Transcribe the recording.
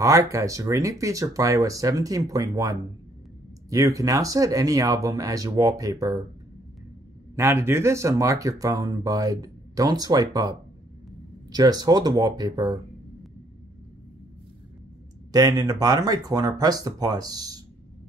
Alright guys, so great new feature for iOS 17.1. You can now set any album as your wallpaper. Now to do this, unlock your phone, but don't swipe up. Just hold the wallpaper. Then in the bottom right corner, press the plus.